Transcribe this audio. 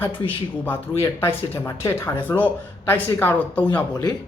Patrick Schick ကိုပါသူတို့ရဲ့တိုက်စစ်ထဲမှာထည့်ထားတယ်ဆိုတော့တိုက်စစ်ကတော့3ယောက်ပေါ့လေ။